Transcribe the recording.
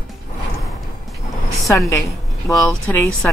Sunday. Well, today's Sunday.